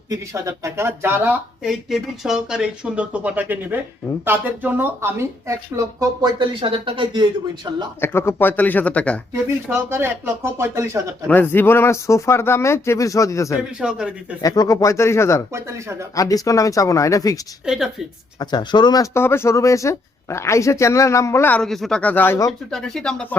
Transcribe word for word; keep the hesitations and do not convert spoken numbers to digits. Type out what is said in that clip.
তিরিশ হাজার টাকা। যারা এই টেবিল সহকারে এই সুন্দর সোফাটাকে নেবে, তাদের জন্য আমি এক লক্ষ পঁয়তাল্লিশ হাজার টাকায় দিয়ে দেবো ইনশাল্লাহ। এক লক্ষ পঁয়তাল্লিশ হাজার টাকা। টেবিল সহকারে এক লক্ষ পঁয়তাল্লিশ হাজার টাকা। মানে জীবনে মানে সোফার দামে টেবিল সহ দিতেছেন। টেবিল সহকারে দিতেছি। এক লক্ষ পঁয়তাল্লিশ হাজার। পঁয়তাল্লিশ হাজার। আর ডিসকাউন্ট আমি চাবো না, এটা ফিক্সড। এটা ফিক্সড। আচ্ছা, শোরুমে আসতে হবে, শোরুমে এসে আইসা চ্যানেলের নাম বলে আরো কিছু টাকা যাই হোক কিছু টাকা সেটা আমরা।